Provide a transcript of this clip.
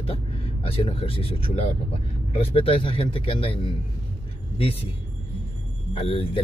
Haciendo ejercicio, chulada, papá. Respeta a esa gente que anda en bici, al de